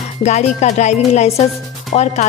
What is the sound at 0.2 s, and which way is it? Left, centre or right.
Music, left.